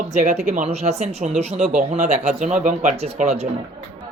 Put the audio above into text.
জায়গা থেকে মানুষ আসেন সুন্দর সুন্দর গহনা দেখার জন্য এবং পারচেস করার জন্য।